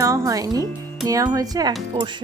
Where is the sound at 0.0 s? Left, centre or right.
Centre.